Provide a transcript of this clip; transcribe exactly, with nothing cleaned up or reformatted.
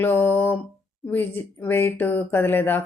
Vij wait కదిలేదాకా.